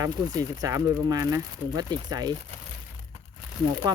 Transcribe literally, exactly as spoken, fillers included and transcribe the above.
คูณสี่สิบสาม โดยประมาณนะ ถุงพลาสติกใส หัวคว่ำ